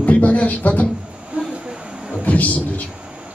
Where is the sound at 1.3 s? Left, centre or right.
Right.